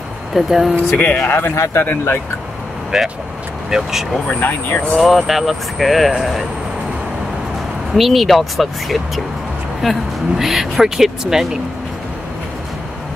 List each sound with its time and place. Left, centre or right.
0.3 s speech: centre
0.8 s speech: left
1.3 s a man's voice: left
2.9 s speech: centre
4.3 s a man's voice: left
5.0 s speech: centre
7.9 s speech: centre